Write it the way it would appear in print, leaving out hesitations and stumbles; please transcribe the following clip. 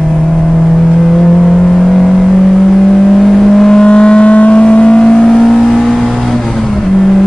(no speech)